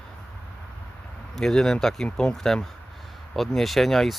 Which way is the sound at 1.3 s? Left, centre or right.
Centre.